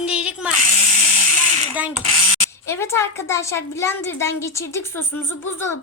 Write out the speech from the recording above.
Şimdilik malzemesi blenderdan geçirdik. Evet arkadaşlar, blenderdan geçirdik sosumuzu buzdolabı.